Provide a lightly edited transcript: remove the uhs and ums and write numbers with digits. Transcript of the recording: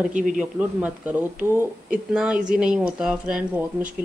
की video upload मत करो। तो इतना इजी नहीं होता फ्रेंड, बहुत मुश्किल।